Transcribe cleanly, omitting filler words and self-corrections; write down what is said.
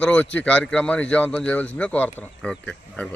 అందరూ వచ్చి కార్యక్రమాన్ని విజయవంతం చేయవలసిందిగా కోరుతున్నాం. ఓకే.